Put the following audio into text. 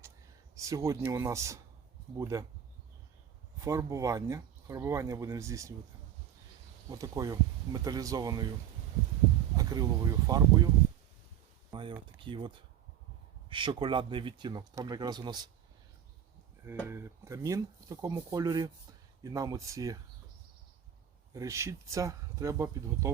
Сьогодні у нас буде фарбування. Фарбування будемо здійснювати отакою металізованою акриловою фарбою. Має отакий от шоколадний відтінок. Там якраз у нас камін в такому кольорі. І нам оці решітця треба підготовити.